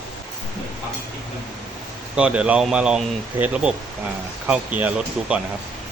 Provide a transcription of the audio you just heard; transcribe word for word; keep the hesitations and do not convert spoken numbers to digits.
ก็เดี๋ยวเรามาลอง test ระบบเข้าเกียร์รถดูก่อนนะครับ